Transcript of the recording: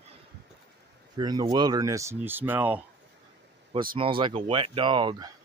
If you're in the wilderness and you smell what smells like a wet dog,